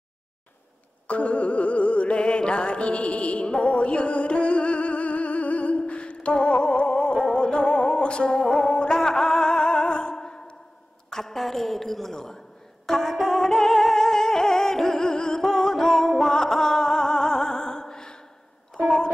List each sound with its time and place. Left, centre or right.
1.0 s music: left
11.1 s a woman's voice: centre
12.8 s music: centre
18.8 s a sound: centre